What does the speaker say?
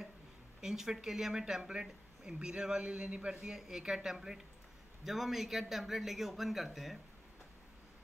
Inch fit के लिए हमें टेम्पलेट इंपीरियल वाली लेनी पड़ती है, ACAD template. जब हम ACAD template लेके ओपन करते हैं।